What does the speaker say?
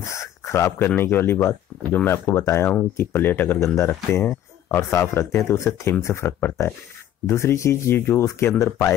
ख़राब करने की वाली बात जो मैं आपको बताया हूँ कि प्लेट अगर गंदा रखते हैं और साफ़ रखते हैं तो उससे थीम से फ़र्क पड़ता है। दूसरी चीज़ जो उसके अंदर पाए।